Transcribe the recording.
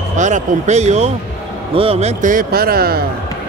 Para Pompeyo, nuevamente para